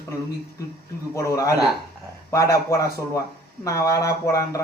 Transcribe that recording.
லுங்கி தூக்கி போட ஒரு ஆளு வாடா போடா சொல்லுவான். நான் வாடா போடான்றேன்.